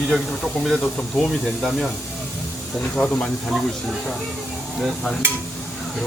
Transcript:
이력이 좀 조금이라도 좀 도움이 된다면 봉사도 많이 다니고 있으니까 내 삶이.